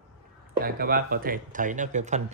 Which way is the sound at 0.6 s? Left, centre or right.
Right.